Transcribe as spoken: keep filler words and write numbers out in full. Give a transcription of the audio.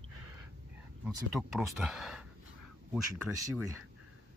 Ну, цветок просто очень красивый.